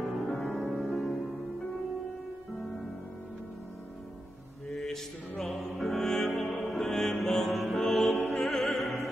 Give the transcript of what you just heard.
Med strande av dem Mannfolk.